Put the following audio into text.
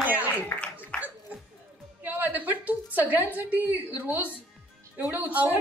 क्या बात आहे. पण तू सगळ्यांसाठी रोज एवढं उत्साह.